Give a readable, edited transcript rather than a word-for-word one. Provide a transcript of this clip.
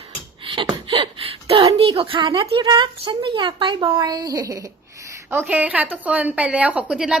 เกินดีกว่าขาดนะที่รัก ฉันไม่อยากไปบ่อย โอเคค่ะ ทุกคนไปแล้วขอบคุณที่รับ